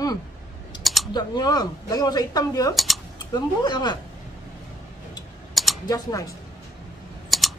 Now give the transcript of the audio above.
Sedapnya. Daging masak hitam dia lembut sangat. Just nice.